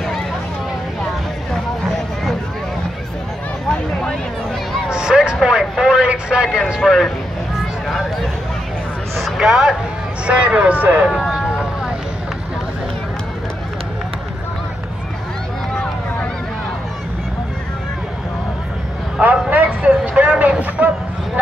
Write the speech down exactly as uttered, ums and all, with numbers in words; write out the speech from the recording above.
Six point four eight seconds for Scott Samuelson. Up next is Jeremy Phillips.